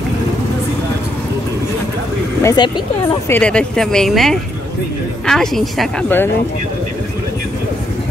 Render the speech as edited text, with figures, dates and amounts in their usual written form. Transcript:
Mas é pequena a feira daqui também, né? Ah, gente, tá acabando.